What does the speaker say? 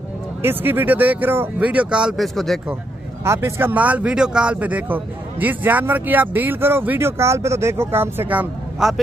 इसकी वीडियो देख रहे हो, वीडियो कॉल पे इसको देखो, आप इसका माल वीडियो कॉल पे देखो। जिस जानवर की आप डील करो वीडियो कॉल पे तो देखो कम से कम आप।